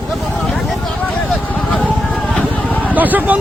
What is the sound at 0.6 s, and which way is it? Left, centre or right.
Vehicle, centre.